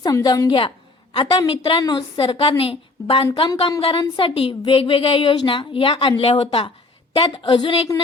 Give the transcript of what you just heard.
समजावून घ्या. आता मित्रांनो, सरकारने बांधकाम कामगारांसाठी वेगवेगळ्या योजना या आणल्या होता. त्यात अजून एक.